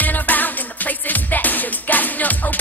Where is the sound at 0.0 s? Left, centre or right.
Left.